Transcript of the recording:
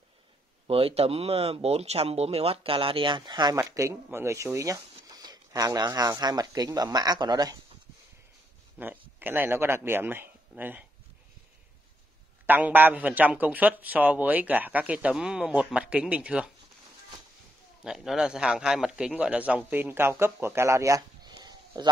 Với tấm 440W Caladian hai mặt kính, mọi người chú ý nhé. Hàng là hàng hai mặt kính và mã của nó đây. Đấy, cái này nó có đặc điểm này. Đây. Tăng 30% công suất so với cả các cái tấm một mặt kính bình thường. Đấy, nó là hàng hai mặt kính, gọi là dòng pin cao cấp của Caladian.